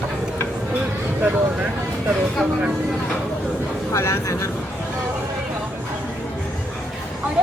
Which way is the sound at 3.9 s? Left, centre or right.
Left.